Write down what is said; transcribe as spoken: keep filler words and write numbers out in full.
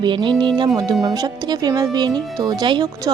বিরিয়ানি নিয়ে নিলাম, মধ্যমগ্রামের সব থেকে ফেমাস বিরিয়ানি। তো যাই হোক।